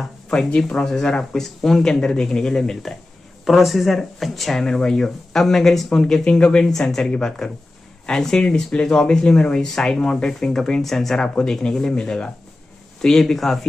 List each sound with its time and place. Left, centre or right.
0.5 s speech: left
6.6 s speech: centre
8.7 s speech: left; by 11.1 s centre
11.1 s speech: centre